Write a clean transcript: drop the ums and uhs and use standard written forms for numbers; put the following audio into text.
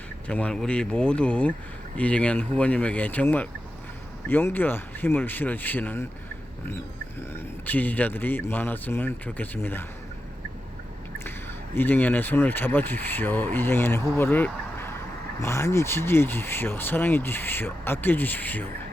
정말 우리 모두 이정현 후보님에게 정말 용기와 힘을 실어주시는 지지자들이 많았으면 좋겠습니다. 이정현의 손을 잡아 주십시오. 이정현의 후보를 많이 지지해 주십시오. 사랑해 주십시오. 아껴 주십시오.